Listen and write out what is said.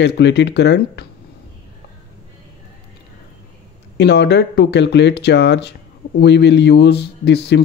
Calculated current. In order to calculate charge, we will use the